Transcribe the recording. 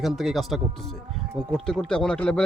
এখান থেকে এই কাজটা করতেছে এবং করতে করতে এমন একটা লেভেলে।